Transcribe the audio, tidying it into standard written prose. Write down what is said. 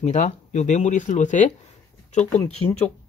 이 메모리 슬롯에 조금 긴 쪽.